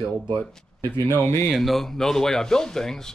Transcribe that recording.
But if you know me and know the way I build things,